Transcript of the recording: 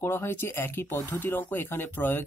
করা হয়েছে, একই পদ্ধতির অঙ্ক। এখানে প্রয়োগ।